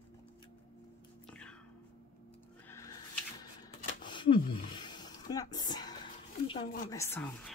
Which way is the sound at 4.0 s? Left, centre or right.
Centre.